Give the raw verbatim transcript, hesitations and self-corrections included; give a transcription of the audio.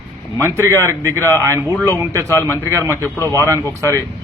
మంత్రి గారి దగ్గర ఆయన ఊళ్ళో ఉంటే చాలు, మంత్రి గారు మాకు ఎప్పుడో వారానికి ఒకసారి.